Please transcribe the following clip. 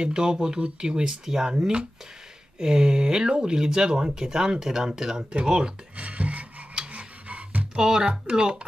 Dopo tutti questi anni, e l'ho utilizzato anche tante tante tante volte. Ora lo